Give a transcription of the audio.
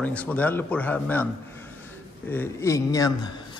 Förklaringsmodeller på det här, men ingen.